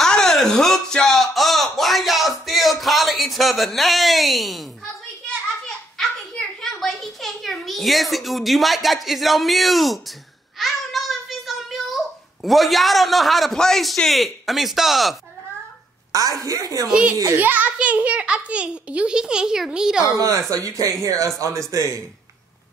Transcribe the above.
I done hooked y'all up. Why y'all still calling each other names? Cause we can't, I can hear him, but he can't hear me. Yes, you might got, is it on mute? I don't know if it's on mute. Well, y'all don't know how to play shit. I mean, stuff. Hello? I hear him on here. Yeah, I can't hear, he can't hear me though. Armon, so you can't hear us on this thing.